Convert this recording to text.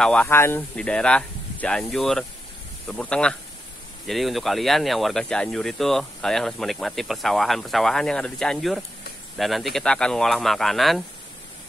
Persawahan di daerah Cianjur, Lembur Tengah. Jadi untuk kalian yang warga Cianjur itu, kalian harus menikmati persawahan-persawahan yang ada di Cianjur. Dan nanti kita akan mengolah makanan.